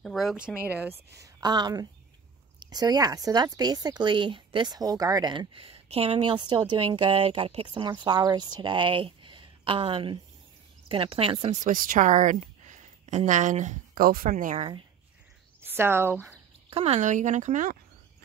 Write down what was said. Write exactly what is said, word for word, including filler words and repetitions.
The rogue tomatoes. Um, so yeah, so that's basically this whole garden. Chamomile's still doing good. Gotta pick some more flowers today. Um, gonna plant some Swiss chard and then go from there. So come on, Lou, you gonna come out?